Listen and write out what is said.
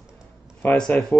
Fireside